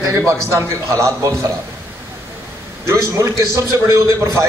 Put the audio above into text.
हैं कि पाकिस्तान के हालात बहुत खराब हैं। जो इस मुल्क के सबसे बड़े ओहदे पर।